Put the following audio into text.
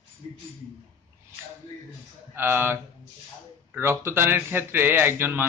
রক্তদানের ক্ষেত্রে একজন।